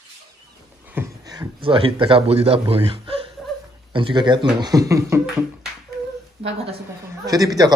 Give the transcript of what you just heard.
Só a gente acabou de dar banho. Não fica quieto, não. Vai guardar seu perfume. Deixa eu te pedir.